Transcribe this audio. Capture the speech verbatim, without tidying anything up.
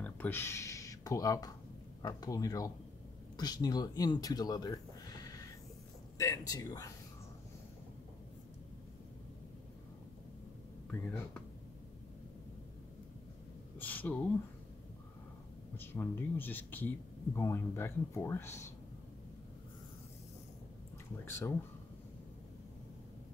Gonna push, pull up, or pull needle, push needle into the leather, then to bring it up. So what you wanna do is just keep going back and forth, like so.